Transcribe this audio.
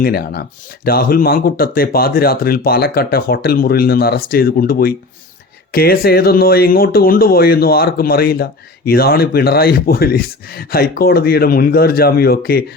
ഇങ്ങനെയാണ്. രാഹുൽ മാങ്കൂട്ടത്തെ പാതിരാത്രിയിൽ പാലക്കാട്ടെ ഹോട്ടൽ മുറിയിൽ നിന്ന് അറസ്റ്റ് ചെയ്ത് കൊണ്ടുപോയി. കേസ് ഏതെന്നോ എങ്ങോട്ട് കൊണ്ടുപോയെന്നോ ആർക്കും അറിയില്ല. ഇതാണ് പിണറായി പോലീസ്. ഹൈക്കോടതിയുടെ മുൻകൂർ ജാമ്യമൊക്കെ.